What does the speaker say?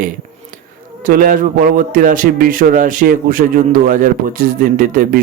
চলে আসবো পরবর্তী রাশি বৃষ রাশি। 21শে জুন 2025 দিনটিতে।